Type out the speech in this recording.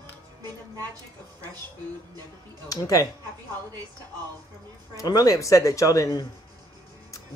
May the magic of fresh food never be over. Okay. Happy holidays to all from your friends. I'm really upset that y'all didn't.